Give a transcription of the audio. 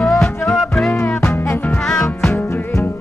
Hold your breath and count to three.